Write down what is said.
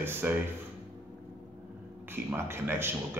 Safe, keep my connection with